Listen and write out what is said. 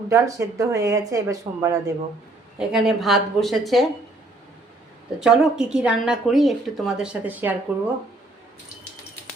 ডাল সেদ্ধ হয়ে গেছে, এবার সোমবারা দেব। এখানে ভাত বসেছে। তো চলো কি কি রান্না করি একটু তোমাদের সাথে শেয়ার করব।